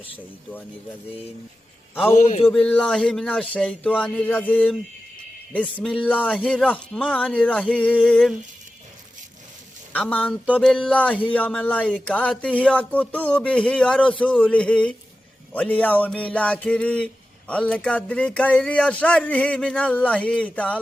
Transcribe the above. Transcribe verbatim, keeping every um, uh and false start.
শাইতানির রাজিম। আউযু বিল্লাহি মিনাশ শাইতানির রাজিম। বিসমিল্লাহির রহমানির রহিম। আমানতু বিল্লাহি ওয়া মালাইকাতিহি ওয়া কুতুবিহি ওয়া রাসূলিহি ওয়াল ইয়াউমিল আখিরি ওয়াল কাদরি খাইরি ওয়া শাররিহি মিনাল্লাহি তাআলা।